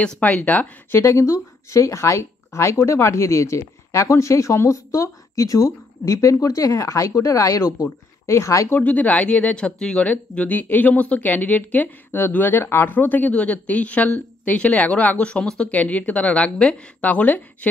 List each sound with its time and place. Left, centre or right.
0.2 s speech: left
1.0 s speech: left
7.6 s speech: left
8.7 s speech: left
10.0 s speech: left
15.7 s speech: left